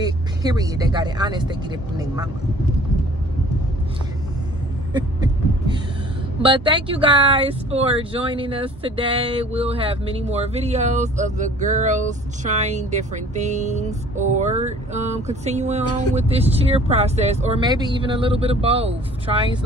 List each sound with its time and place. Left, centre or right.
0.0 s speech: centre
4.9 s speech: centre